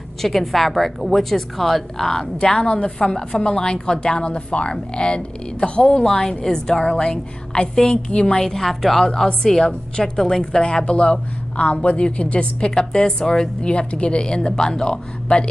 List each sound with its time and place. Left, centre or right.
0.2 s a woman's voice: centre
2.4 s a woman's voice: centre
6.0 s a woman's voice: centre
8.4 s a woman's voice: centre